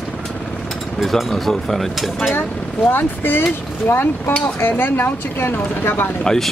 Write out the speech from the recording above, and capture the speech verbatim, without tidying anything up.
This one also five hundred kyat. Yeah, one fish, one pork, and then now chicken also double. Are you sure?